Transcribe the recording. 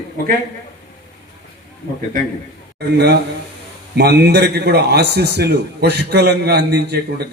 Okay okay, thank you. మా అందరికీ కూడా ఆశీస్సులు పుష్కలంగా అందించేటువంటి.